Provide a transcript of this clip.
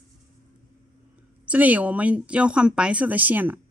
这里我们要换白色的线了。